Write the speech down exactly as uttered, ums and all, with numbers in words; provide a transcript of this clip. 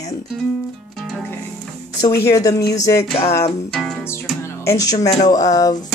Okay. So we hear the music, um, Instrumental. instrumental of.